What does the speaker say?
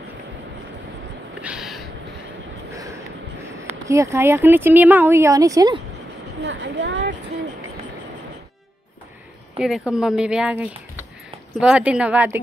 यख नीचे मी माँ हुई नीचे ना। ये देखो मम्मी भी आ गई बहुत दिनों बाद।